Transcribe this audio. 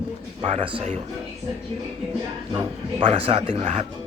Para sa iyo. No? Para sa ating lahat.